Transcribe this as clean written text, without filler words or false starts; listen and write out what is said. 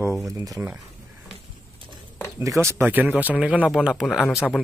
Oh, wonten ternak. Nika sebagian kosong niku napa anu sampun.